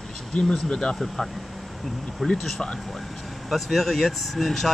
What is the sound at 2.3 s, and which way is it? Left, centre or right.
Speech, centre.